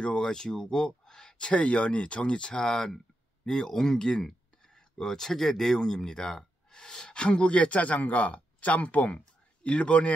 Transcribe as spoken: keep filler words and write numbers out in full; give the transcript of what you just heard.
지우고 최연희, 정희찬이 옮긴 어, 책의 내용입니다. 한국의 짜장과 짬뽕, 일본의